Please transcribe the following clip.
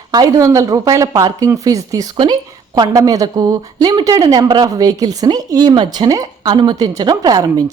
500 రూపాయల parking fee తీసుకుని కొండ మీదకు limited number of వెహికల్స్ని ఈ మధ్యనే అనుమతించడం ప్రారంభించారు.